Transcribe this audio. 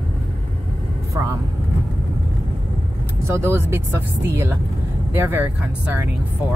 from. So those bits of steel, they're very concerning for